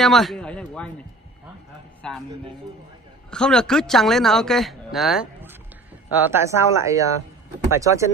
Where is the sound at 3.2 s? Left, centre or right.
Centre.